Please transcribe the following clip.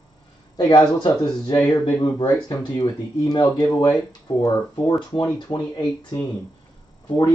Hey guys, what's up? This is Jay here, Big Blue Breaks, coming to you with the email giveaway for 4/20/2018. 40